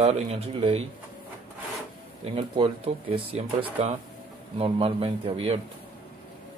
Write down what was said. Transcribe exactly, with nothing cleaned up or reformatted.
En el relay, en el puerto que siempre está normalmente abierto.